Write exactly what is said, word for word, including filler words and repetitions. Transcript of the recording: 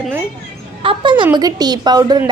അപ്പം നമുക്ക് tea powder.